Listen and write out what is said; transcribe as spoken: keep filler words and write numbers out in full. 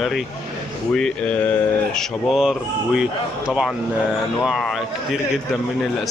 وشبار، وطبعا أنواع كتير جدا من.